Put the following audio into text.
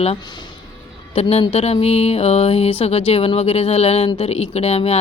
तर नंतर आम्ही हे सगळं जेवण वगैरे झाल्यानंतर इकडे आम्ही.